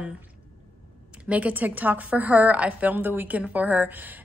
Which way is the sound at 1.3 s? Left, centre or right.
Right.